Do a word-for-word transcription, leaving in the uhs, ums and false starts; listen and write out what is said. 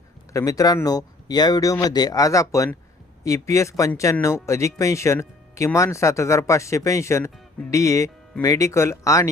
तर मित्रांनो, या व्हिडिओमध्ये आज आपण E P S पंच्याण्णव अधिक पेन्शन, किमान सात हजार पाचशे pension, D A, medical आणि.